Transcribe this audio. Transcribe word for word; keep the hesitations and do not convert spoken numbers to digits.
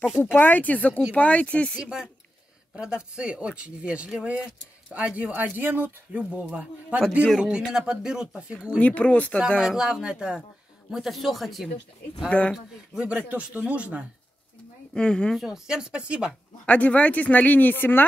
Покупайте, закупайтесь. Спасибо. Продавцы очень вежливые. Оденут любого. Подберут, Подберут. Именно подберут по фигуре. Не просто, да. Самое главное, это мы-то все хотим. А Да. вот выбрать то, что нужно. Угу. Все, всем спасибо. Одевайтесь на линии семнадцать.